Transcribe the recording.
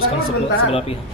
Sebelah pihak.